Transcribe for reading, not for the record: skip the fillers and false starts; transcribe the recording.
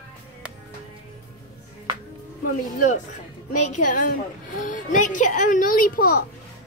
Mummy, look. Make your own lollipop.